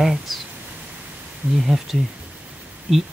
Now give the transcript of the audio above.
You have to eat.